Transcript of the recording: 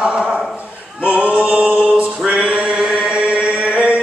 Most gracious.